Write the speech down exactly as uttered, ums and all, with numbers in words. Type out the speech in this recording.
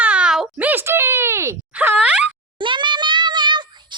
মিষ্টি। হ্যাঁ।